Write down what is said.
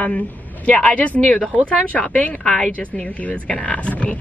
Yeah, I just knew the whole time shopping, I just knew he was gonna ask me.